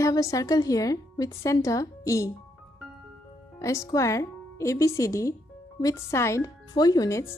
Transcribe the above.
Have a circle here with center E, a square ABCD with side 4 units.